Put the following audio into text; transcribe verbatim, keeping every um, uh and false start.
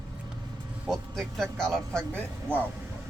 প্রত্যেকটা কালার থাকবে ওয়াও।